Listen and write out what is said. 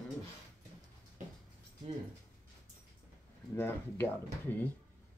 Now he got to pee.